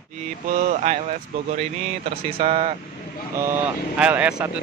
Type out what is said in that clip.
Di pool ALS Bogor ini tersisa ALS 1.